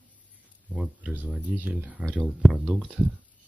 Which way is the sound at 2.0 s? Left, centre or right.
Right.